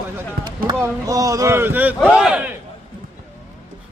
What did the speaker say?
하나, 둘, 셋.